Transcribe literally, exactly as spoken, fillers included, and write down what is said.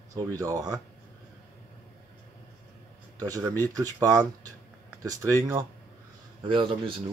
So wie da. He? Da ist ja der Mittelspant, der Stringer. Da werden wir müssen.